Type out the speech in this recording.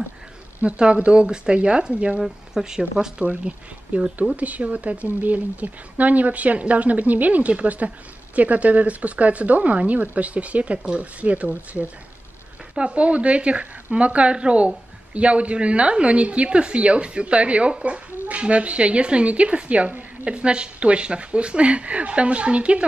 Но так долго стоят, я вообще в восторге. И вот тут еще вот один беленький. Но они вообще должны быть не беленькие, просто те, которые распускаются дома, они вот почти все такого светлого цвета. По поводу этих макаров. Я удивлена, но Никита съел всю тарелку. Вообще, если Никита съел, это значит точно вкусно. Потому что Никита